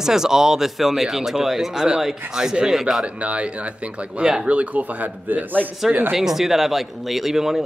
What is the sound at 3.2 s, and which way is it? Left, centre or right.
Speech, right.